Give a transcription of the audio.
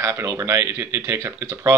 Happen overnight. It's a process.